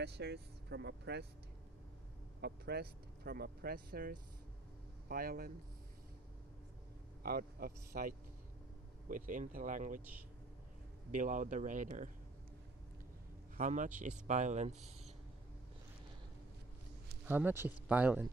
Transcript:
Oppressors from oppressed, oppressed from oppressors, violence, out of sight, within the language, below the radar. How much is violence? How much is violence?